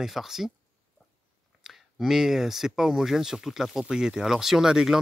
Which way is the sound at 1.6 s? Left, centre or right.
Centre.